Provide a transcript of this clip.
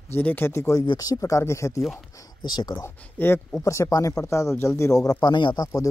जीरे खेती कोई भी किसी प्रकार की खेती हो, इसे करो। एक ऊपर से पानी पड़ता है तो जल्दी रोग रप्पा नहीं आता पौधे।